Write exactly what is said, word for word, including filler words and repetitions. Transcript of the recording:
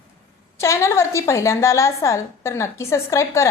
चॅनलवरती पहिल्यांदा आला असाल तर नक्की सबस्क्राईब करा.